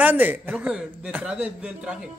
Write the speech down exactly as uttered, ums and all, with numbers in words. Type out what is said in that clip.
Grande. Es lo que detrás de- del traje.